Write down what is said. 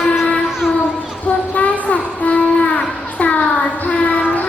คม พุทธศักราช